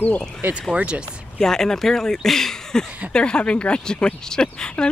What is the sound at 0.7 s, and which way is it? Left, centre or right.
Speech, right.